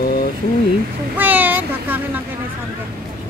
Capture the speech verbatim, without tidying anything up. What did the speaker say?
Oh, suwi. Suwe dagange nang kene sampe.